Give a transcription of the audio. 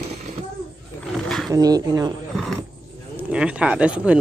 ตัวนี้พี่น้อง นะ ถ้าแต่สุเพิ่น